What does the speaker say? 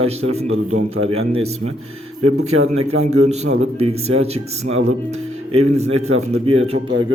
Karşı tarafın adı, doğum tarihi, anne ismi ve bu kağıdın ekran görüntüsünü alıp bilgisayar çıktısını alıp evinizin etrafında bir yere toprağa.